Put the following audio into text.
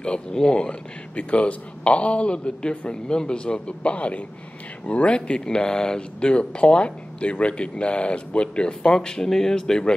Of one, because all of the different members of the body recognize their part, they recognize what their function is, they